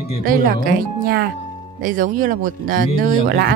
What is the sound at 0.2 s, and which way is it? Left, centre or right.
Speech, right.